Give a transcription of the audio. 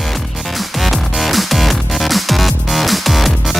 (no speech)